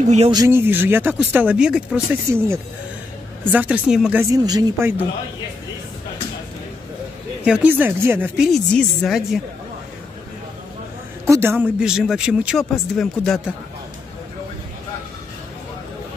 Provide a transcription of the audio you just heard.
Я уже не вижу. Я так устала бегать, просто сил нет. Завтра с ней в магазин уже не пойду. Я вот не знаю, где она. Впереди, сзади. Куда мы бежим вообще? Мы что, опаздываем куда-то?